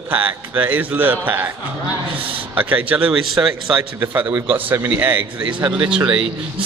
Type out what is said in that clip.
Lurpak, there is Lurpak. Okay, Jalu is so excited the fact that we've got so many eggs that he's had literally